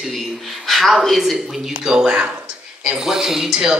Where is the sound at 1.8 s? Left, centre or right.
Centre.